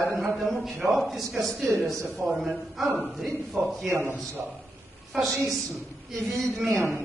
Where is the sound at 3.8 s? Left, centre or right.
Right.